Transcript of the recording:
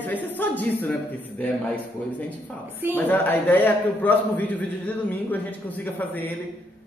Vai ser só disso, né? Porque se der mais coisas a gente fala. Sim. Mas a ideia é que o próximo vídeo, o vídeo de domingo, a gente consiga fazer ele.